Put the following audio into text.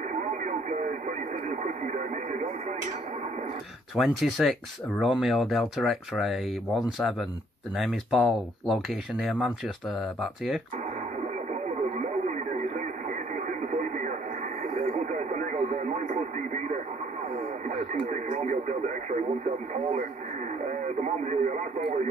26 Romeo Delta X-ray 17. The name is Paul. Location near Manchester. Back to you. 9 plus dB there. 26 Romeo Delta X-ray 17 Paul there. The moment your last over.